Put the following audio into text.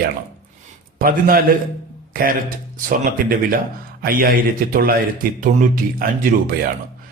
14 carrot സ്വർണത്തിന്റെ വില 5995 രൂപയാണ്.